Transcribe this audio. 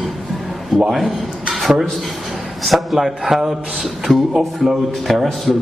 Why? First, satellite helps to offload terrestrial